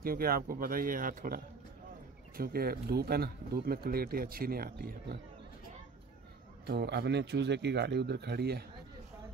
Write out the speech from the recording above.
क्योंकि आपको पता ही है यार थोड़ा, क्योंकि धूप है ना, धूप में क्लियरिटी अच्छी नहीं आती है अपना। तो अपने चूज़े की गाड़ी उधर खड़ी है।